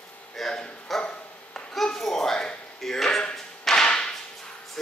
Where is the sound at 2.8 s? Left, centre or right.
Centre.